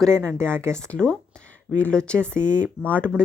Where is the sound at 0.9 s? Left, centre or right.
Centre.